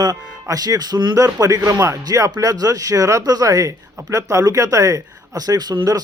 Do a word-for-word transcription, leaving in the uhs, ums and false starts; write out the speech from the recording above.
अशी एक सुंदर परिक्रमा जी आपल्या जत शहरातच आहे, आपल्या तालुक्यात आहे, असं एक सुंदर.